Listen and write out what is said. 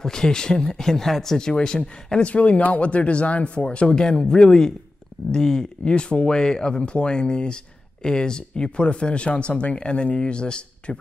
application in that situation, and it's really not what they're designed for. So again, really the useful way of employing these is you put a finish on something and then you use this to